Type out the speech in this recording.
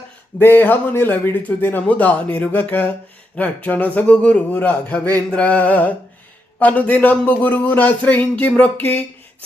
దేహము నిలవిడుచు దినము దానిరుగక రక్షణ సగు గురువు రాఘవేంద్ర. అనుదినంబు గురువునాశ్రయించి మ్రొక్కి.